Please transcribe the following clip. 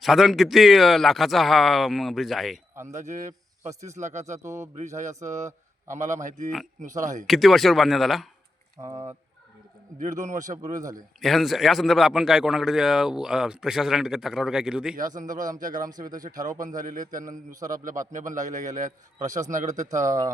साधारण किती लाखाचा हा ब्रिज आहे? अंदाजे 35 लाखाचा तो ब्रिज आहे असं आम्हाला माहितीनुसार आहे. किती वर्षावर बांधण्यात आला? 1.5-2 वर्षापूर्वी झाले. या संदर्भात आपण काय कोणाकडे प्रशासनाकडे काय तक्रार काय केली होती? या संदर्भात आमच्या ग्रामसभेत असे ठराव पण झालेले आहेत. त्यानुसार आपल्या बातम्या पण लागल्या गेल्या आहेत. प्रशासनाकडे ते.